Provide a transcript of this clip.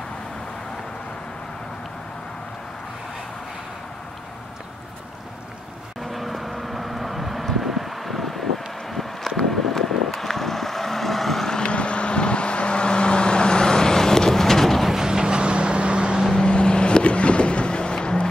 (no speech)